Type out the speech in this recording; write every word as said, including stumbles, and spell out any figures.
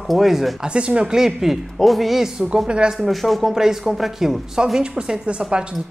coisa, assiste meu clipe, ouve isso, compra o ingresso do meu show, compra isso, compra aquilo. Só vinte por cento dessa parte do